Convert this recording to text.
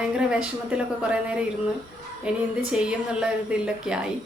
ഭയങ്കര വിഷമത്തിലൊക്കെ കുറേ നേരം ഇരുന്ന് ഇനി എന്ത് ചെയ്യും എന്നുള്ള ഒരു ഇതിലൊക്കെ ആയി.